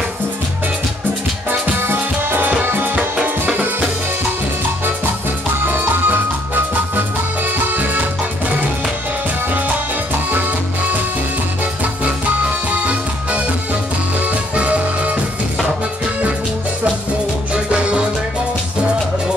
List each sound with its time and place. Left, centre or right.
1.5 s music: right
3.0 s music: right
5.7 s music: right
7.6 s music: right
14.2 s music: right
17.6 s music: right